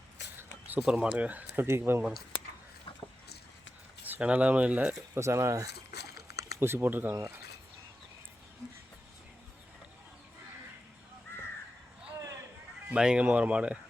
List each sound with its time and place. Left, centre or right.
0.8 s speech: centre
4.0 s speech: centre
5.1 s speech: right
7.1 s speech: right
11.3 s crow: left
12.9 s speech: centre